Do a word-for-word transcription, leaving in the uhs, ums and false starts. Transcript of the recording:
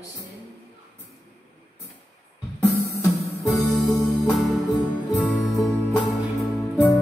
ရှင်။